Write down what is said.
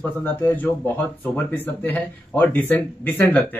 पसंद आते हैं जो बहुत सोबर पीस लगते हैं और डिसेंट लगते हैं।